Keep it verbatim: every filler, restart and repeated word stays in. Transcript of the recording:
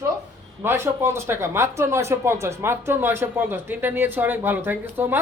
নয়শো পঞ্চাশ টাকা, মাত্র নয়শো পঞ্চাশ, মাত্র নয়শো পঞ্চাশ। তিনটা নিয়েছি, অনেক ভালো। Thank you so much.